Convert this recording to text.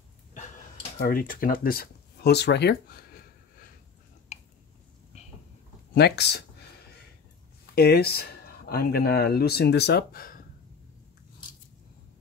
I already taken out this hose right here. Next is I'm gonna loosen this up.